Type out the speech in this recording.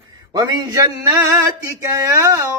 ومن جناتك يا.